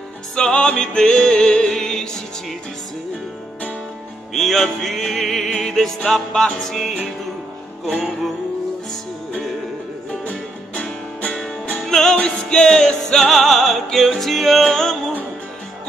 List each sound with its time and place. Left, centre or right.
0.4 s music: centre
4.3 s music: centre
10.2 s music: left
11.8 s music: centre